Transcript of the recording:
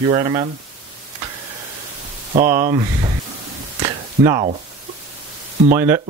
NMN. Now, my